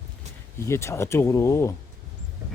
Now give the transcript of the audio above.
이게 저쪽으로.